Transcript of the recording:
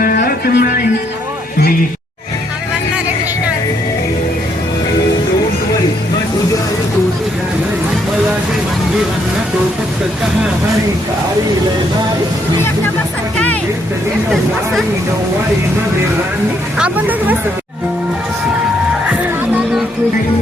नाही मी. आम्ही बसणार आहे ट्रेनवर. Don't worry, उद्या येतो तुझ्या घरी. मला जेवण गिवण नको, फक्त चहा आणि कारी लय भारी. एकटं बसन काय? एकटंच बसन. नऊवारी मध्ये राणी. आपण दोघं बसू.